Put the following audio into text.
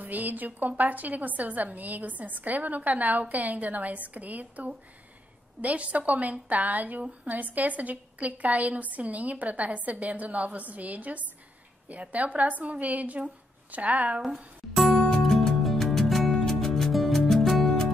Vídeo, compartilhe com seus amigos, se inscreva no canal quem ainda não é inscrito, deixe seu comentário, não esqueça de clicar aí no sininho para estar recebendo novos vídeos. E até o próximo vídeo. Tchau!